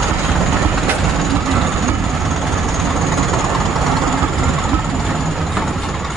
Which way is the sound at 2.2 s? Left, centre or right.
Centre.